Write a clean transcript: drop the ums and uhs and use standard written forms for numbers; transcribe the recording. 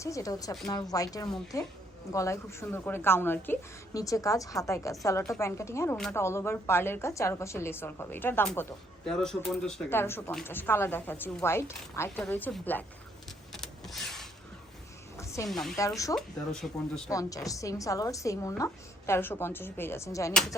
যেটা হচ্ছে আপনার হোয়াইটের মধ্যে, গলায় খুব সুন্দর করে গাউন আর কি, নিচে কাজ, হাতায় কাজ, সালোয়ারটা প্যান্ট কাটিং আর ওড়নাটা অল ওভার পার্লের কাজ, চারপাশে লেস ওয়ার্ক হবে। এটার দাম কত? 1350 টাকা। 1350। কালার দেখাচ্ছি হোয়াইট, আরেকটা রয়েছে ব্ল্যাক, সেম দাম 1300 1350 টাকা। 50। সেম সালোয়ার, সেম ওড়না, 1350-এ পেয়ে যাচ্ছেন। যাই নিতে।